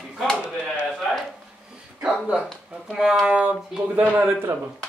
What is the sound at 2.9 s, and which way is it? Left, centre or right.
Speech, centre.